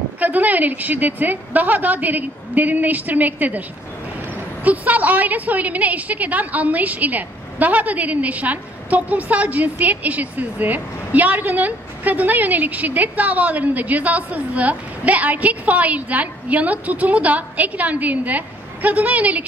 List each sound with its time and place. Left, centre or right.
0.2 s a woman's voice: right
4.6 s a woman's voice: right